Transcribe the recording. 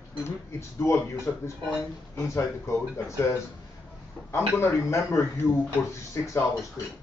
It's dual use at this point inside the code that says, I'm going to remember you for 6 hours too.